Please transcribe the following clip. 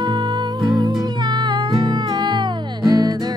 Yeah.